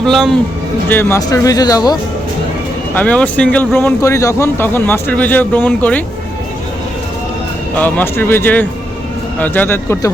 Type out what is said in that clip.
ভাবলাম যে মাস্টার ব্রিজে যাব। আমি আবার সিঙ্গেল ভ্রমণ করি যখন, তখন মাস্টার ব্রিজে ভ্রমণ করি। মাস্টার ব্রিজে যাতায়াত করতে।